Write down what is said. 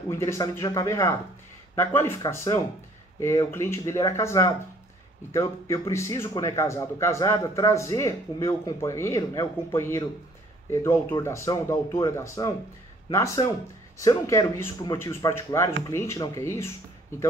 O endereçamento já estava errado. Na qualificação, o cliente dele era casado. Então, eu preciso, quando é casado ou casada, trazer o meu companheiro, né, o companheiro do autor da ação, da autora da ação, na ação. Se eu não quero isso por motivos particulares, o cliente não quer isso, então